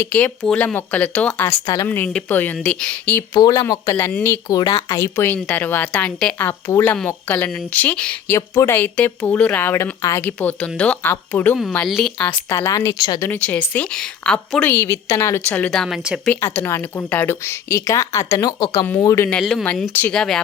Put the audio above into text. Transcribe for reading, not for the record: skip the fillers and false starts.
ఇప్పటికే పూల మొక్కలతో ఆ స్థలం నిండిపోయింది. ఈ పూల మొక్కలన్నీ కూడా అయిపోయిన తర్వాత, అంటే ఆ పూల మొక్కల నుంచి ఎప్పుడైతే పూలు రావడం ఆగిపోతుందో అప్పుడు మళ్ళీ ఆ స్థలాన్ని చదును చేసి అప్పుడు ఈ విత్తనాలు చల్లుదామని చెప్పి అతను అనుకుంటాడు. ఇక అతను ఒక 3 నెలలు మంచిగా